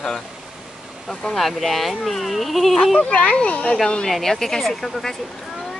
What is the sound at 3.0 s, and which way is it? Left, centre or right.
Speech, left.